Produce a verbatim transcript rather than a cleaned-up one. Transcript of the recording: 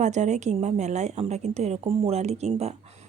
বাজারে কিংবা মেলায় আমরা কিন্তু এরকম মুরালি কিংবা।